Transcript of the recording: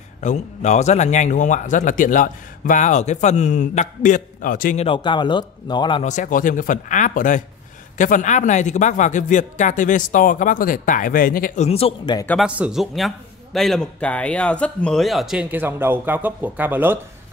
Đúng, đó, rất là nhanh đúng không ạ? Rất là tiện lợi. Và ở cái phần đặc biệt ở trên cái đầu K Plus đó là nó sẽ có thêm cái phần app ở đây. Cái phần app này thì các bác vào cái Việt KTV Store, các bác có thể tải về những cái ứng dụng để các bác sử dụng nhá. Đây là một cái rất mới ở trên cái dòng đầu cao cấp của K Plus.